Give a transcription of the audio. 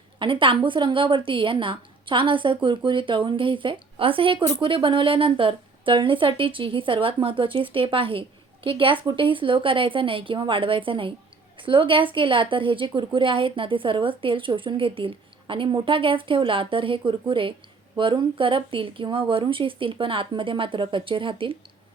आणि तांबूस रंगावरती यांना छान असं कुरकुरीत तळून घ्यायचं आहे. असे हे कुरकुरे बनवल्यानंतर तळणीसाठीची ही सर्वात महत्त्वाची स्टेप आहे की गॅस कुठेही स्लो करायचा नाही किंवा वाढवायचा नाही. स्लो गॅस केला तर हे जे कुरकुरे आहेत ना ते सर्वच तेल शोषून घेतील आणि मोठा गॅस ठेवला तर हे कुरकुरे वरून करपतील किंवा वरून शिजतील पण आतमध्ये मात्र कच्चे राहतील.